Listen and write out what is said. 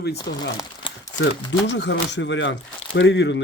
100 грам. Це дуже хороший варіант. Перевірений.